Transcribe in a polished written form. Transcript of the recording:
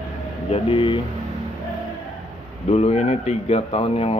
Jadi dulu ini 3 tahun yang